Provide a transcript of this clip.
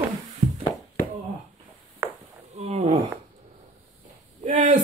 Oh. Yes!